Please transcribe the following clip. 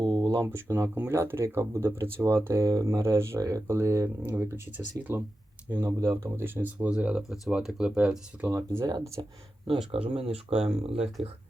Лампочку на акумуляторі, яка буде працювати мережа, коли виключиться світло, і вона буде автоматично від свого заряду працювати, коли появиться світло, вона підзарядиться. Ну, я ж кажу, ми не шукаємо легких.